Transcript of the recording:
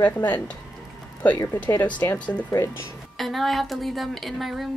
Recommend. Put your potato stamps in the fridge. And now I have to leave them in my room.